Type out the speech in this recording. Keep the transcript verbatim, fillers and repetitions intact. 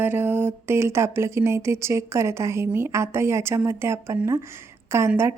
तर तेल तापलं की नाही ते चेक करत आहे मी. आता याच्यामध्ये आपण ना कांदा.